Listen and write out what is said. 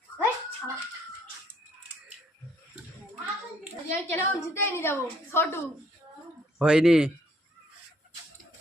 আমি কেন জিতে নিয়ে যাবো ছোটু। হয়নি।